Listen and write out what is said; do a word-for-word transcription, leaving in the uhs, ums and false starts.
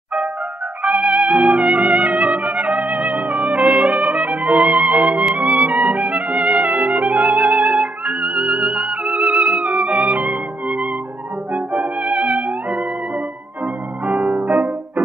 (no speech)